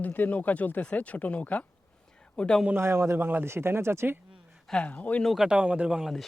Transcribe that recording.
নদীতে নৌকা চলতেছে, ছোট নৌকা, ওটাও মনে হয় আমাদের বাংলাদেশি, তাই না চাচি? হ্যাঁ, ওই নৌকাটাও আমাদের বাংলাদেশি।